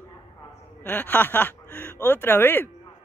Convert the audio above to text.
¿Otra vez?